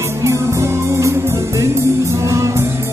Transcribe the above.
Your home, the Linden.